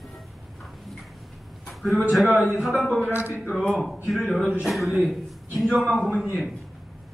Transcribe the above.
그리고 제가 이 사단법인을 할 수 있도록 길을 열어주신 우리 김정만 고문님.